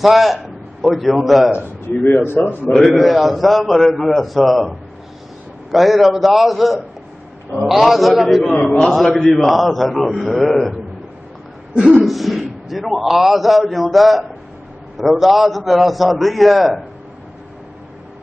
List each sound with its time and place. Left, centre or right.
0.0 s a man's voice: centre
2.0 s a man's voice: left
2.7 s a man's voice: centre
3.0 s a man's voice: centre
11.7 s speech: centre
12.0 s a man's voice: centre